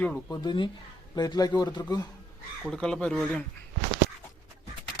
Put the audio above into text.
ഉള്ളൂ. അപ്പോൾ ഇതിനി പ്ലേറ്റിലാക്കി ഓരോരുത്തർക്ക് കൊടുക്കാനുള്ള പരിപാടിയാണ്.